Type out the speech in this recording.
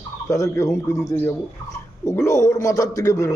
তাদেরকে হুমকি দিতে যাব? ওগুলো ওর মাথার থেকে বেরোয়।